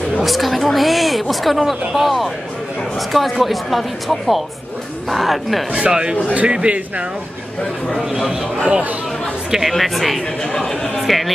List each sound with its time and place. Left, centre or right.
0.2 s speech: centre
5.7 s a man's voice: right
8.1 s a man's voice: centre
9.5 s speech: centre